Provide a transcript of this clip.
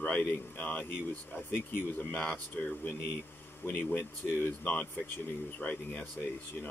Writing. I think he was a master when he went to his nonfiction and he was writing essays.